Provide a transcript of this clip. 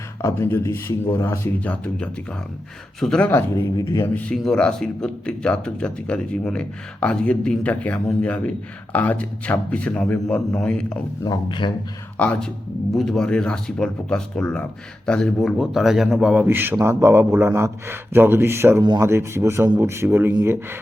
আপনি যদি সিংহ রাশির জাতক জাতিকা হন। সুতরাং আজকের এই ভিডিও আমি সিংহ রাশির প্রত্যেক জাতক জাতিকার জীবনে আজকের দিনটা কেমন যাবে, আজ 26শে নভেম্বর 9 অগ্রহায়ণ, আজ বুধবারের রাশিফল প্রকাশ করলাম। তাদের বলবো তারা যেন বাবা বিশ্বনাথ, বাবা ভোলানাথ, জগদীশ্বর মহাদেব, শিবশম্ভুর শিবলিঙ্গে